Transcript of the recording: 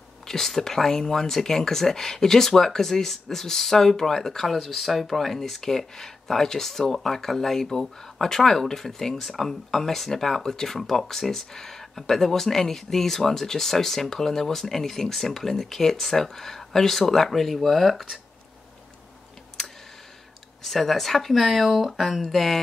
Just the plain ones again, because it just worked, because this was so bright, the colours were so bright in this kit that I just thought like a label. I try all different things. I'm messing about with different boxes, but there wasn't any. These ones are just so simple, and there wasn't anything simple in the kit, so I just thought that really worked. So that's Happy Mail, and then